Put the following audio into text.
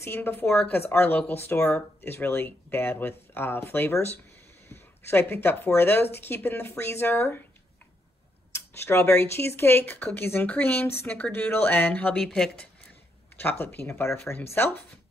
Seen before because our local store is really bad with flavors. So I picked up 4 of those to keep in the freezer. Strawberry cheesecake, cookies and cream, snickerdoodle, and hubby picked chocolate peanut butter for himself.